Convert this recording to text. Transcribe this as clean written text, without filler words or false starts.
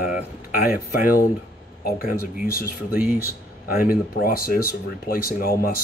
I have found all kinds of uses for these. I'm in the process of replacing all my